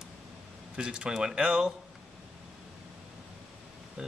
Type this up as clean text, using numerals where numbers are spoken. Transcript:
Physics 21L.